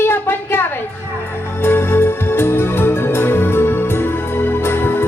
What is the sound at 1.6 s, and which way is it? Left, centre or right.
Music, left.